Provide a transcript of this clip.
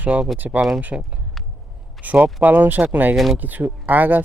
সব হচ্ছে পালং শাক। সব পালং শাক না, এখানে কিছু আগা।